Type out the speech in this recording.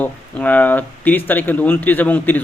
30 তারিখ কিন্তু 29 এবং 30।